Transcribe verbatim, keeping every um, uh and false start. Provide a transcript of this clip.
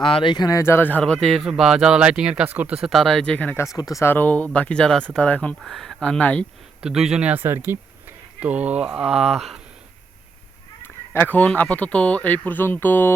আর এইখানে যারা ঝাড়বাতির বা যারা লাইটিংয়ের কাজ করতেছে তারা এই যে এখানে কাজ করতেছে, আরও বাকি যারা আছে তারা এখন নাই, তো দুইজনই আছে আর কি। তো এখন আপাতত এই পর্যন্ত।